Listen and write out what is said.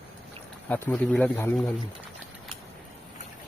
आतमध्ये बिळात घालून घालून.